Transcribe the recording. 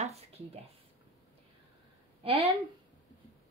好きです。And